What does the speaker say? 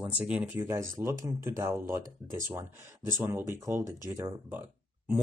Once again, if you guys looking to download this one will be called the Jitterbug.